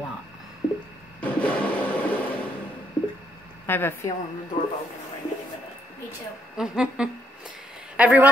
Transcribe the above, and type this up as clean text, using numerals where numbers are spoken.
I have a feeling the doorbell's gonna ring any minute. Me too. Everyone.